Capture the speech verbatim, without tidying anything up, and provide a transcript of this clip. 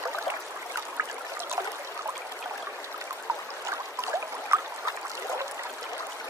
(no speech)